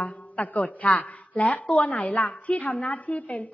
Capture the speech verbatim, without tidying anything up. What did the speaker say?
สะกดค่ะ และตัวไหนล่ะที่ทำหน้าที่เป็น